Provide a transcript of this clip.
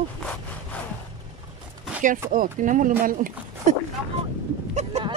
Careful. Oh, tingnan mo lumalo.